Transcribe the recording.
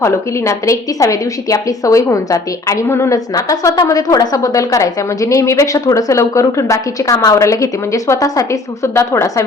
Follow केली ना तर 31व्या दिवशी ती आपली सवय होऊन जाते. आणि म्हणूनच ना आता स्वतःमध्ये थोडासा बदल करायचा आहे, म्हणजे नेहमीपेक्षा थोडंसं लवकर उठून बाकीचे काम आवरायला घेते, म्हणजे स्वतःसाठी सुद्धा थोडासा.